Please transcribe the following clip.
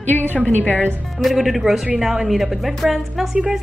Earrings from Penny Paris. I'm gonna go to the grocery now and meet up with my friends, and I'll see you guys